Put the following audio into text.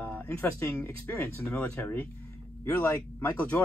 Interesting experience in the military. You're like Michael Jordan.